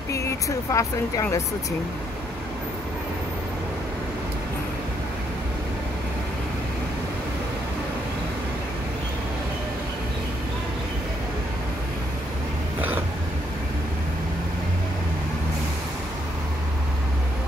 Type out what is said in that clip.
第一次发生这样的事情。